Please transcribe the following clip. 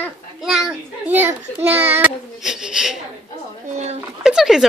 No, no, no. It's okay, Zoe.